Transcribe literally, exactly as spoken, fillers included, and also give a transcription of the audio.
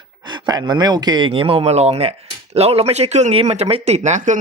แผ่นมันไม่โอเคอย่างงี้มามาลองเนี่ย แล้วเราไม่ใช่เครื่องนี้มันจะไม่ติดนะเครื่อง